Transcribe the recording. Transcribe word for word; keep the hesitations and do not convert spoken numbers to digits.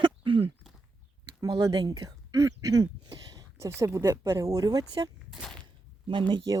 Молоденьких. Це все буде переорюватися. У мене є.